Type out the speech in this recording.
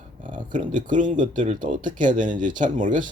그런데 그런 것들을 또 어떻게 해야 되는지 잘 모르겠어요.